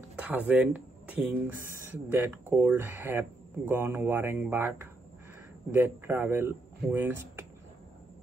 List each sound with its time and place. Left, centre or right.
0.1 s speech: centre